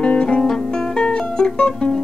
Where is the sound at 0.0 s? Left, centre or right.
Left.